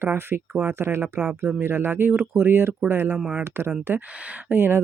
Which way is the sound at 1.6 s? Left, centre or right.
Right.